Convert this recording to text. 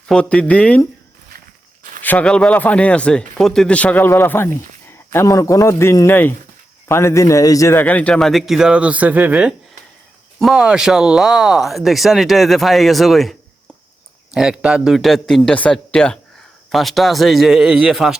প্রতিদিন সকালবেলা পানি আছে, প্রতিদিন সকালবেলা পানি, এমন কোনো দিন নেই পানি দিনে। এই যে দেখেন এটার মাঝে কি ধরা হচ্ছে পেঁপে, মাশাল্লাহ। দেখছেন এটা এতে ফাই গেছে কই, একটা দুইটা তিনটা চারটা পাঁচটা আছে। এই যে পাঁচটা।